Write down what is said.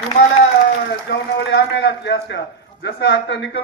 तुम्हाला जेवणावळी आम्ही घातली असत्या, जसं आता निकम.